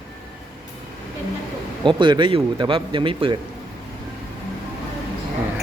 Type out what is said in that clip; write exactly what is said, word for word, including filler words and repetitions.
เป็นกระจก โอ้เปิดไว้อยู่แต่ว่ายังไม่เปิด